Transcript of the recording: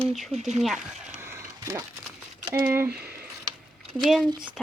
Dniach. No. Więc tak.